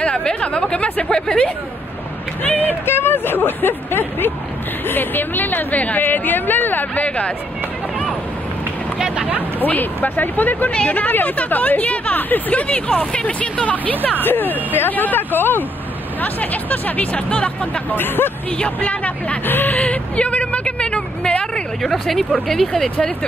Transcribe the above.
Las Vegas, vamos, ¿qué más se puede pedir? ¿Qué más se puede pedir? Que tiemble Las Vegas. Que tiemblen Las Vegas. Ya está. Uy, vas a poder con... Yo no te había visto tacón lleva. Yo digo que me siento bajita. Pedazo tacón. No sé, esto se avisa, todas con tacón. Y yo plana, plana. Yo menos mal que me arreglo. Yo no sé ni por qué dije de echar este.